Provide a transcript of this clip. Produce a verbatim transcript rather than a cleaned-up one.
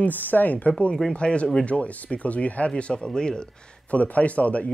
Insane. Purple and green players rejoice because you have yourself a leader for the playstyle that you